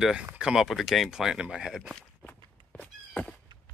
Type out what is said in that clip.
To come up with a game plan in my head.